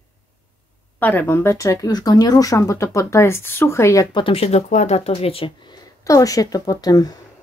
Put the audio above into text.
Parę bombeczek. Już go nie ruszam, bo to jest suche i jak potem się dokłada, to wiecie, to się to potem.